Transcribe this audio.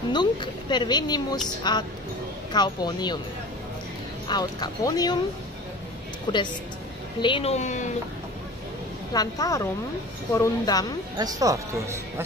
Nunc pervenimus ad Cauponium. Aut Cauponium, quod est plenum plantarum quorundam. Est hortus.